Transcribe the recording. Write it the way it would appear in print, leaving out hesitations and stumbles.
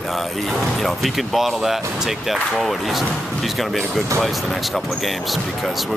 If he can bottle that and take that forward, he's going to be in a good place the next couple of games because we're